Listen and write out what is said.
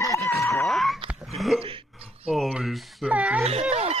Holy shit, dude.